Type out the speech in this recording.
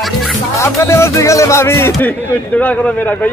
आपका देवर सिंगल है भाभी, कुछ जुगाड़ करो मेरा भाई।